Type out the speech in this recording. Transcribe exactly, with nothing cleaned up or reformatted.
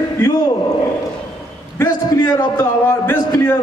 Yo best player of the award, best player.